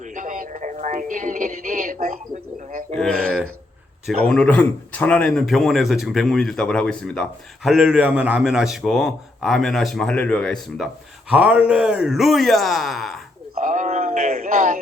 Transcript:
111. 예. 제가 오늘은 천안에 있는 병원에서 지금 백문일답을 하고 있습니다. 할렐루야 하면 아멘 하시고 아멘 하시면 할렐루야가 있습니다. 할렐루야! 아멘.